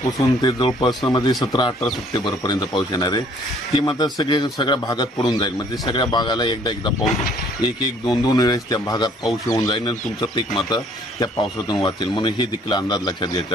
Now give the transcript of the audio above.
पासून ते जवळपास म्हणजे 17-18 सप्टेंबरपर्यंत पाऊस येणार आहे. ती मात्र सगळ्या भागात पडून जाईल, म्हणजे सगळ्या भागाला एकदा एकदा पाऊस, एक एक दोन दोन वेळेस त्या भागात पाऊस येऊन जाईल आणि तुमचं पीक मात्र त्या पावसातून वाचेल. म्हणून हे देखील अंदाज लक्षात घ्यायचा.